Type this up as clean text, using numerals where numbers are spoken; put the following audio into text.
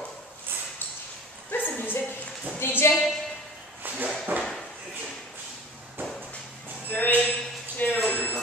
Where's the music? DJ? Yeah. 3, 2.